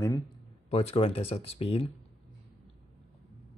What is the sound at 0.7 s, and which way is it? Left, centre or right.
Speech, left.